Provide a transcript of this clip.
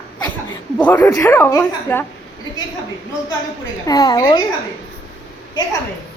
বড়টার অবস্থা। এটা কে খাবে? নোল তো আগে পড়ে গেল। হ্যাঁ, এটা কে খাবে? কে খাবে?